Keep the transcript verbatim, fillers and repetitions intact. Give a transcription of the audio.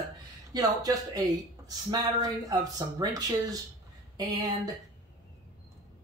You know, just a smattering of some wrenches and